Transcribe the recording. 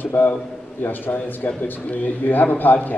About the Australian Skeptics. You have a podcast.